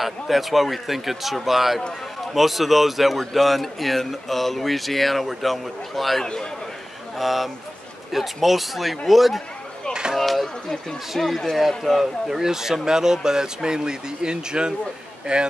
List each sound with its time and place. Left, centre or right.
0.0 s speech: centre; by 15.4 s right